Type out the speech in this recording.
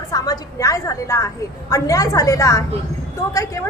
सामाजिक न्याय झालेला आहे, अन्याय झालेला आहे, तो काही केवळ